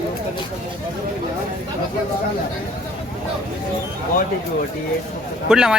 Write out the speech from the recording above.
कुठला माल?